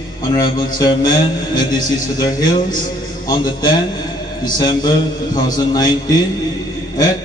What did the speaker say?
Honorable Chairman, ADC Sadar Hills, on the 10th December 2019 at